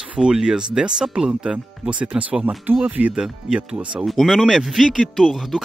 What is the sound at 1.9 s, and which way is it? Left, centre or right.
Speech, right.